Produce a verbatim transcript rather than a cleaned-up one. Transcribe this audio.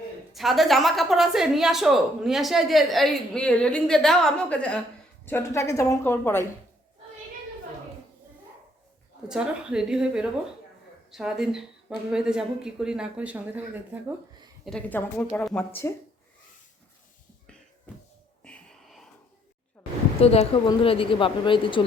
ছাদে জামা কাপড় আছে, নিয়ে আসো, নিয়ে আসে যে এই রেলিং দিয়ে দাও, আমি ওকে ছোটোটাকে জামা কাপড় পরাই। তো চলো রেডি হয়ে বেরোবো, সারাদিন বাপের বাড়িতে যাবো, কী করি না করি সঙ্গে থাকো, দেখতে থাকো। এটাকে জামা কাপড় পরা ঘুমাচ্ছে। তো দেখো বন্ধুরা, এদিকে বাপের বাড়িতে চলে।